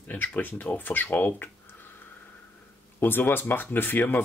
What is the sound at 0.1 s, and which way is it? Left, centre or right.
Speech, left.